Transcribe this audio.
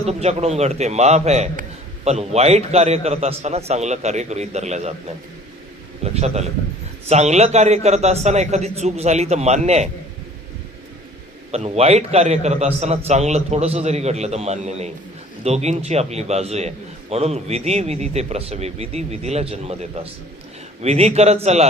तुमच्याकडून घडते, माफ आहे, पण वाईट कार्य करत असताना चांगलं कार्य गृहीत धरलं जात नाही. लक्षात आलं का? चांगलं कार्य करत असताना एखादी चूक झाली तर मान्य आहे, पण वाईट कार्य करत असताना चांगलं थोडंसं जरी घडलं तर मान्य नाही. दोघींची आपली बाजू आहे. म्हणून विधी विधी ते प्रसवे, विधी विधीला जन्म देत असतो. विधी करत चला.